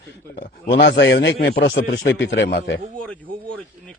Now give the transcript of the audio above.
Вона заявник, ми просто прийшли підтримати. Говорить, говорить,